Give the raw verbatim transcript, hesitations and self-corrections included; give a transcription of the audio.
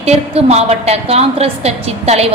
தெற்கு மாவட்ட காங்கிரஸ் கட்சி தலைவர்.